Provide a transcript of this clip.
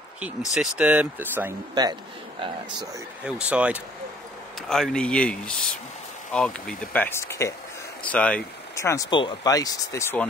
Heating system, the same bed. So Hillside only use arguably the best kit. So transporter based, this one.